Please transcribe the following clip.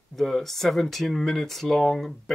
The 17 minutes long